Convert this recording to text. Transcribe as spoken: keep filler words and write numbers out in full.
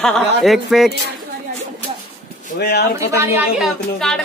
एक पे एक। यार पतंगों का बहुत लोग।